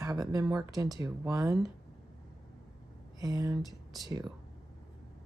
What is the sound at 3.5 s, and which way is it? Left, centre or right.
Speech, centre.